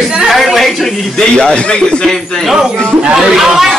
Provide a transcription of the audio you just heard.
They just make the same thing. No.